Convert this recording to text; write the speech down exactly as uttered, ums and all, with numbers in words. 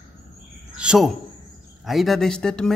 So, either the statement.